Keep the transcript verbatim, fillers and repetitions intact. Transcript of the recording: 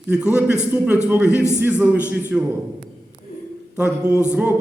І коли підступлять вороги, всі залишіть його. Так було зроблено.